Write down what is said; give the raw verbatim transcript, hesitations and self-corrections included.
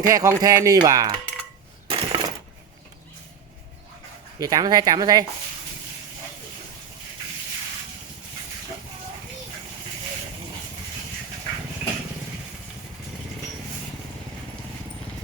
แท้ของแท้นี่หว่า เดี๋ยวจานมาใส่จานมาใส่